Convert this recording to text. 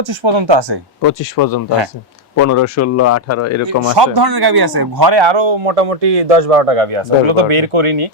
25 পর্যন্ত আছে। 25 পর্যন্ত আছে, 15, 16, 18 এরকম আছে। সব ধরনের গাভী আছে। ঘরে আরো মোটামুটি 10-12টা গাভী আছে, ওগুলো তো বের করিনি।